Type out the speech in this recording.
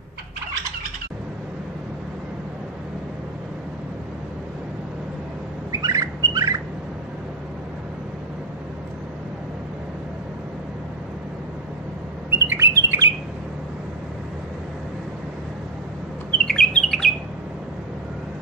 (no speech)